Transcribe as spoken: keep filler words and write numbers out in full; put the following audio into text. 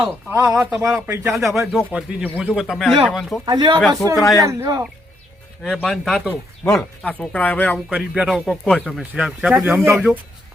હા હા તમારા પૈસા આલ દે. હવે જો કોંતીજી, હું શું કહું, તમે આગેવાન છો. લ્યો, આ લ્યો હવે આ છોકરા બસો રૂપિયા લ્યો. એ બંધ થાતો. બોલો. આ છોકરા હવે આવું કરી બેઠા, કોક કોઈ તમે સેતુજી સમજાવજો.